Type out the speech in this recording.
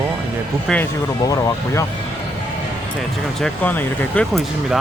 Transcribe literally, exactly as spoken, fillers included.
이제 뷔페식으로 먹으러 왔고요. 네, 지금 제 거는 이렇게 끓고 있습니다.